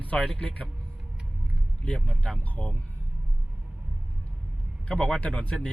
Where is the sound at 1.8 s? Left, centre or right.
Left.